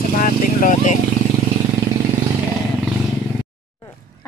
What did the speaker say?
Sa ating lote.